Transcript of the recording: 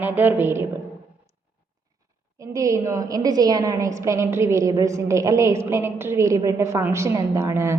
Another variable. എന്ത് ചെയ്യുന്നു? എന്ത് ചെയ്യാനാണ് എക്സ്പ്ലനേറ്ററി വേരിയബിൾസിന്റെ, അല്ലെ, എക്സ്പ്ലനേറ്ററി വേരിയബിളിന്റെ ഫങ്ഷൻ എന്താണ്?